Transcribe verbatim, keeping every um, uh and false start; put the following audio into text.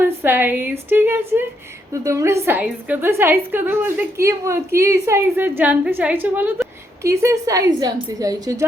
Size, ঠিক আছে? তো তোমরা সাইজ কত, সাইজ কত বলতে কি কি সাইজের জানতে চাইছো বলো তো? কিসের সাইজ জানতে চাইছো?